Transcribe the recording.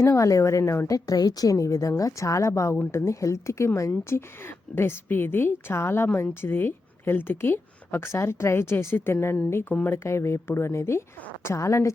వాళ్ళు ఎవరైనా ఉంటే ట్రై చేయండి ఈ విధంగా, చాలా బాగుంటుంది. హెల్త్కి మంచి రెసిపీ ఇది, చాలా మంచిది హెల్త్కి. ఒకసారి ట్రై చేసి తినండి. గుమ్మడికాయ వేపుడు అనేది చాలా అంటే.